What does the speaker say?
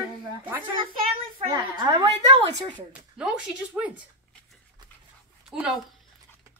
This is a family friendly. Yeah, wait, no, it's her turn. No, she just went. Uno.